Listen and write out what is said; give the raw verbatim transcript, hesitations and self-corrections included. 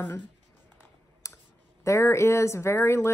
Um, there is very little.